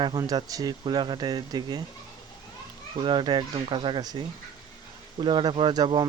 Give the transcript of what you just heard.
এখন যাচ্ছি কোলাঘাটের দিকে। কোলাঘাটে একদম কাছাকাছি। কোলাঘাটের পরে যাব।